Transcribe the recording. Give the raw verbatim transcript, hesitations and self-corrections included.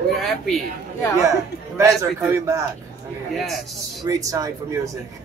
We're happy. Yeah, yeah. Bands are coming back. I mean, yes. It's a great sign for music.